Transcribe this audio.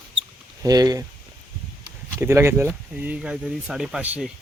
हे कितीला घेतलेलं? ही काहीतरी 550.